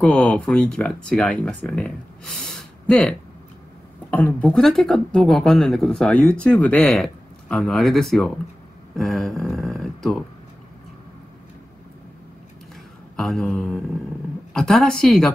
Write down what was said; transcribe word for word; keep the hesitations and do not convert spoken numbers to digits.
構雰囲気は違いますよね。で、あの、僕だけかどうかわかんないんだけどさ、YouTube で、あの、あれですよ。えーっと、あのー新しい学